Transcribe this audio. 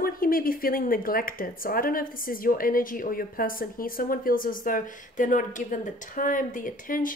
Someone here may be feeling neglected. So I don't know if this is your energy or your person here. Someone feels as though they're not given the time, the attention.